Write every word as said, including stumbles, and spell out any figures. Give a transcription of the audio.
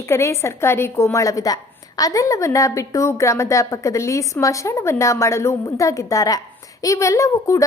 ಎಕರೆ ಸರ್ಕಾರಿ ಗೋಮಾಳವಿದೆ. ಅದೆಲ್ಲವನ್ನ ಬಿಟ್ಟು ಗ್ರಾಮದ ಪಕ್ಕದಲ್ಲಿ ಸ್ಮಶಾನವನ್ನ ಮಾಡಲು ಮುಂದಾಗಿದ್ದಾರೆ. ಇವೆಲ್ಲವೂ ಕೂಡ.